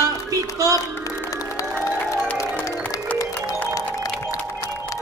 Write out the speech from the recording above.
Pit stop.